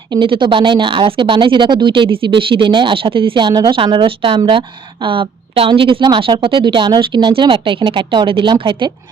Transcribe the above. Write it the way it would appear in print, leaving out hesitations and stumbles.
এমনিতে তো বানাই না। আর আজকে বানাইছি দেখো দুইটাই দিছি, বেশি দিই নাই। আর সাথে দিছি আনারস। আনারসটা আমরা টাউন যে গেছিলাম, আসার পথে দুইটা আনারস কিনে আনছিলাম, একটা এখানে কাটটা অর্ডার দিলাম খাইতে।